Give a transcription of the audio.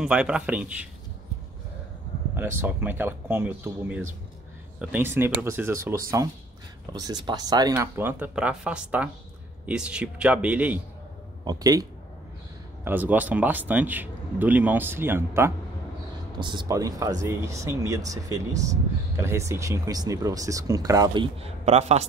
Vai pra frente. Olha só como é que ela come o tubo mesmo. Eu até ensinei pra vocês a solução, pra vocês passarem na planta pra afastar esse tipo de abelha aí, ok? Elas gostam bastante do limão siciliano, tá? Então vocês podem fazer aí sem medo de ser feliz. Aquela receitinha que eu ensinei pra vocês com cravo aí, pra afastar.